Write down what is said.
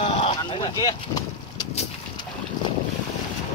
បានមួយគេ។